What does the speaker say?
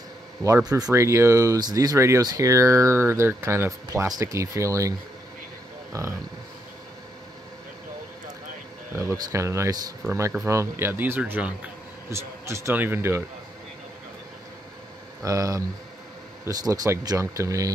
Waterproof radios. These radios here, they're kind of plasticky feeling. That looks kind of nice for a microphone. Yeah, these are junk. Just don't even do it. This looks like junk to me.